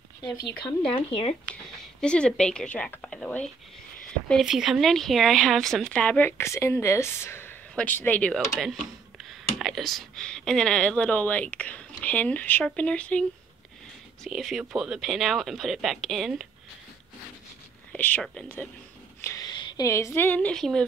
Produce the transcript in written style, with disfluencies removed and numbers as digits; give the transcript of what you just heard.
And if you come down here, this is a baker's rack, by the way. But if you come down here, I have some fabrics in this, which they do open. And then a little, like, pen sharpener thing. See, if you pull the pin out and put it back in, it sharpens it. Anyways, then if you move